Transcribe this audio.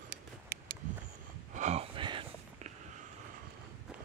Oh, man.